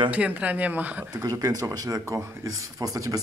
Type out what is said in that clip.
Piętra nie ma. Tylko że piętro właśnie lekko jest w postaci bez.